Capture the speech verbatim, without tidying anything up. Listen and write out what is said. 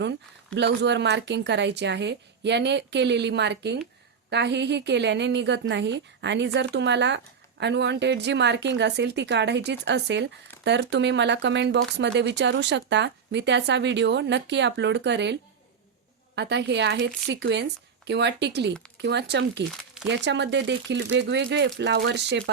ब्लाऊजवर marking करायची आहे. याने केलेली मार्किंग काहीही केल्याने निघत नाही आणि जर तुम्हाला अनवॉन्टेड जी मार्किंग असेल ती काढायचीच असेल तर तुम्ही मला कमेंट बॉक्समध्ये विचारू शकता, मी त्याचा व्हिडिओ नक्की अपलोड करेल. आता हे आहेत सिक्वेन्स किंवा टिकली किंवा चमकी. याच्यामध्ये देखील वेगवेगळे फ्लावर शेप.